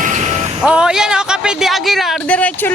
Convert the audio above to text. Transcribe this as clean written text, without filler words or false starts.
Oh, yan oh, Cafe de Aguilar. Diretso.